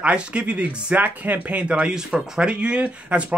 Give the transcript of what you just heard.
I just give you the exact campaign that I use for a credit union that's